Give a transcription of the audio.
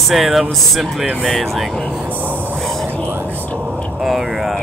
Say that was simply amazing. Oh god.